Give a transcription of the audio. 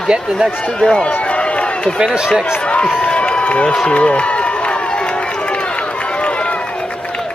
Get the next two girls to finish sixth. Yes, she will.